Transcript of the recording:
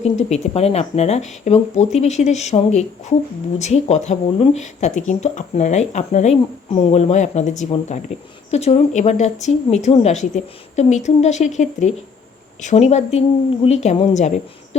কিন্তু পেতে পারেন আপনারা এবং প্রতিবেশীদের সঙ্গে খুব বুঝে কথা বলুন, তাতে কিন্তু আপনারাই মঙ্গলময় আপনাদের জীবন কাটবে। তো চলুন এবার যাচ্ছি মিথুন রাশিতে। তো মিথুন রাশির ক্ষেত্রে শনিবার দিনগুলি কেমন যাবে? তো